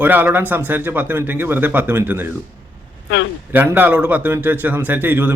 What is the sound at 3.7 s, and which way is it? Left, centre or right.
Speech, right.